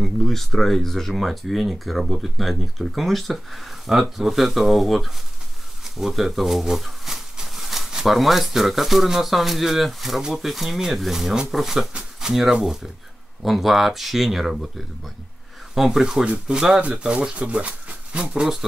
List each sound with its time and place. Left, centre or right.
0.0 s speech: centre
15.7 s speech: centre; by 18.2 s right
18.2 s speech: centre